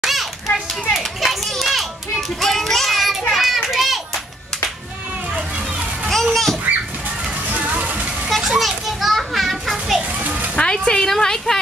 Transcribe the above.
Hi, Tatum. Hi, Kylie.